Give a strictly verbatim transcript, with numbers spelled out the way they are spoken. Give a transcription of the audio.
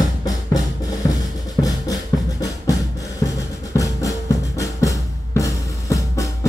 (no speech)